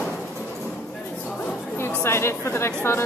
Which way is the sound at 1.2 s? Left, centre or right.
Left.